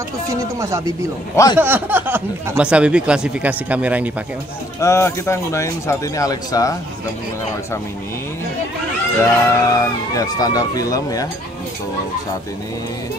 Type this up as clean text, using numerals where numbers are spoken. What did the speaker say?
Sini tuh Mas Habibie loh. Wah. Mas Habibie, klasifikasi kamera yang dipakai, Mas? Kita gunain saat ini Alexa, kita menggunakan Alexa Mini dan ya standar film ya untuk saat ini.